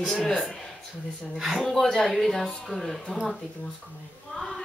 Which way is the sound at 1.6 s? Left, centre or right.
Centre.